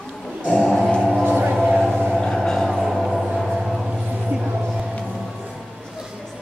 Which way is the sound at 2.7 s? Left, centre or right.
Centre.